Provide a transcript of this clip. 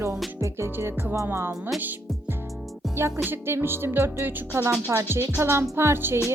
Olmuş, bekledikçe de kıvam almış. Yaklaşık demiştim 4'te 3'ü kalan parçayı. Kalan parçayı.